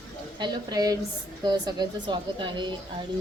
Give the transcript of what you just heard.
Hello friends, तर सगळ्यांचं स्वागत आहे आणि.